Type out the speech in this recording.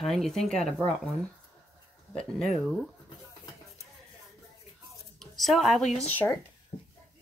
You think I'd have brought one, but no. So I will use a shirt.